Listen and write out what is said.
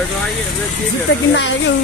जुत्ता किन्न आयो कि।